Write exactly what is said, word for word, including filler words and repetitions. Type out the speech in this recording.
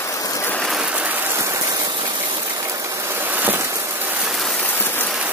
(no speech)